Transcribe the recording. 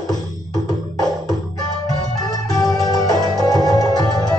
(no speech)